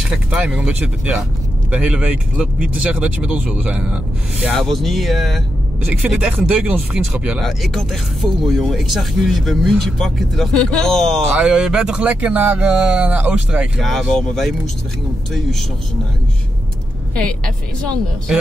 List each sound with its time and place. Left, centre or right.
0.0 s speech: centre
4.6 s speech: centre
6.0 s speech: centre
7.3 s speech: centre
11.3 s speech: centre
12.0 s speech: centre
13.7 s speech: centre
17.1 s a woman's voice: centre